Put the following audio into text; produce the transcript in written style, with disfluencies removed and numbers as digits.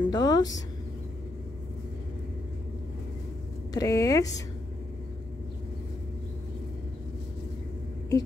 2, 3 y